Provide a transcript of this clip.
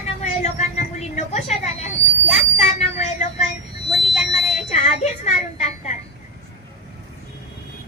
कारणामुळे लोकांना मुली नकोशा झाल्या आहेत. याच कारणामुळे लोक मुली जन्माला यायच्या आधीच मारून टाकतात.